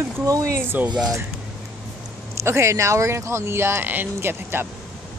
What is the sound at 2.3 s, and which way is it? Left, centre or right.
Speech, right.